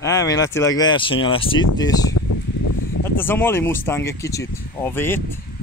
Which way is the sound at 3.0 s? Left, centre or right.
Centre.